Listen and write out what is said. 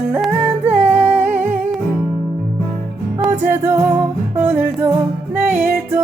어제도 오늘도 내일도.